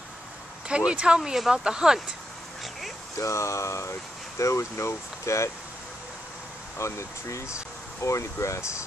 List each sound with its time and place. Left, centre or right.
0.7 s speech: centre
3.2 s speech: left
6.8 s speech: left